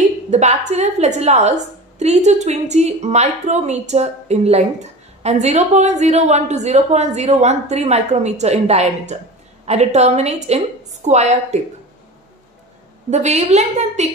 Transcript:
The bacterial flagella is 3 to 20 micrometer in length and 0.01 to 0.013 micrometer in diameter, and it terminates in square tip. The wavelength and thickness